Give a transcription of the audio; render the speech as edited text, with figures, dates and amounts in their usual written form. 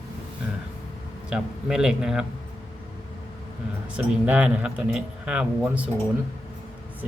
จับแม่เหล็กนะครับ สวิงได้นะครับตัวนี้ 5 โวลต์0